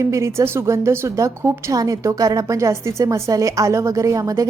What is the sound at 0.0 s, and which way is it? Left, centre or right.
A woman's voice, right.